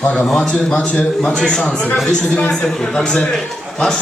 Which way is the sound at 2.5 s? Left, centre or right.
Centre.